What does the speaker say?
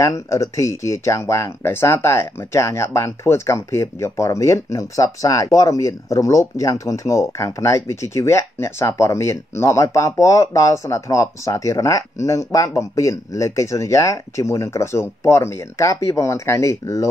រិទ្ធីជាចាងវាងដោយសារតែម្ចាស់អាជ្ញាប័ណ្ណធ្វើសកម្មភាពយកព័ត៌មាននិងផ្សព្វផ្សាយព័ត៌មានរំលោភយ៉ាងធ្ងន់ធ្ងរខាងផ្នែកវិជ្ជាជីវៈអ្នកសារព័ត៌មាននាំឲ្យប៉ះពាល់ដល់សណ្ដាប់ធ្នាប់សាធារណៈនិងបានបំពានលើកិច្ចសន្យាជាមួយនឹងក្រសួងព័ត៌មាន។ កាលពីប្រហែលថ្ងៃនេះ។